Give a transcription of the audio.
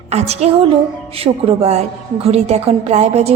আজকে হলো শুক্রবার, ঘড়িতে এখন প্রায় বাজে।